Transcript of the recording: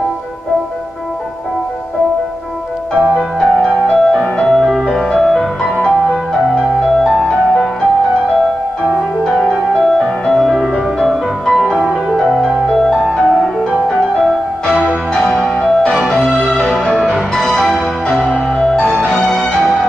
(no speech)